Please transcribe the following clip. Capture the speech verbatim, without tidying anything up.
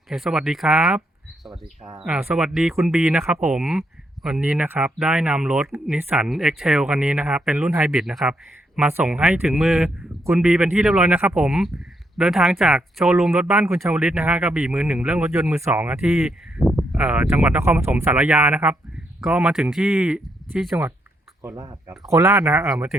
โอเคสวัสดีครับ สวัสดีครับ อ่าสวัสดีคุณบีนะครับผมวันนี้นะครับได้นำรถ Nissan X-Trail คันนี้นะครับเป็นรุ่นไฮบริดนะครับมาส่งให้ถึงมือคุณบีเป็นที่เรียบร้อยนะครับผมเดินทางจากโชว์รูมรถบ้านคุณชวลิตนะฮะกระบี่มือหนึ่งเรื่องรถยนต์มือสองนะที่เอ่อจังหวัดนครปฐมศาลายานะครับ ก็มาถึงที่ที่จังหวัด โคราชครับ โคราชนะฮะเออมาถึง